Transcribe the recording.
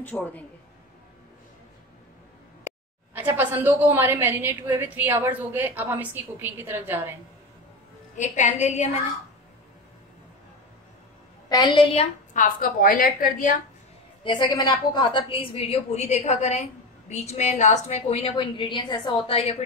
छोड़ देंगे। अच्छा, पसंदों को हमारे मैरिनेट हुए हुए 3 आवर्स हो गए। अब हम इसकी कुकिंग की तरफ जा रहे हैं। एक पैन ले लिया मैंने, पैन ले लिया, half cup oil add कर दिया। जैसा कि मैंने आपको कहा था, प्लीज़ वीडियो पूरी देखा करें, बीच में लास्ट में कोई ना कोई इंग्रेडिएंट्स ऐसा होता है या कोई।